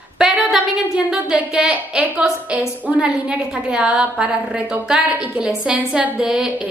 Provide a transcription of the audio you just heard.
Pero también entiendo de que Ekos es una línea que está creada para retocar y que la esencia de